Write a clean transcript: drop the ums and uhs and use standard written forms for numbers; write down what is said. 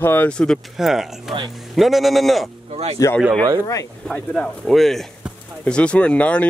To the path. Right. No, no, no, no, no. Go right. Yeah, oh, yeah, right? Go right. Pipe it out. Wait, is this where Narnia